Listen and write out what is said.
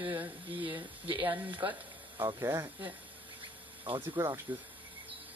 Wir ehren Gott. Okay. Ja. Hat sich gut angespielt.